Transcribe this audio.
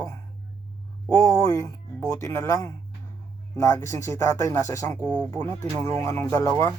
Uy, buti na lang. Nagising si tatay, nasa isang kubo na, tinulungan ng dalawa.